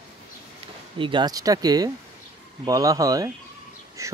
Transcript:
এই গাছটাকে বলা হয়।